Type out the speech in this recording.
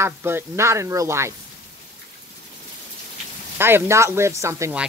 But not in real life. I have not lived something like